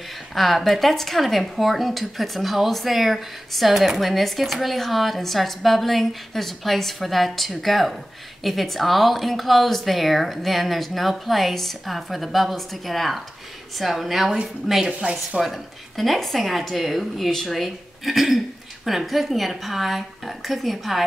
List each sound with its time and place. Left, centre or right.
0.3 s speech: centre
15.0 s speech: right
15.4 s speech: centre